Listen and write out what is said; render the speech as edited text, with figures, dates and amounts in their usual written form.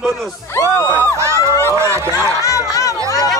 Bonus. Oh, ada.